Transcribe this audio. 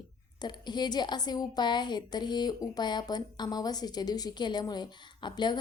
तर हे जे असे उपाय आहेत, तर हे उपाय आपण अमावास्येच्या दिवशी केल्यामुळे आपल्या.